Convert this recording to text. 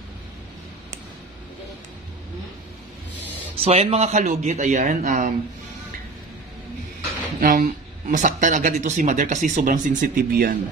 So ayan mga kalugit, ayan, masaktan agad ito si Mother kasi sobrang sensitive yan.